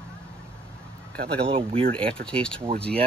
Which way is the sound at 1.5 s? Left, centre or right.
Right.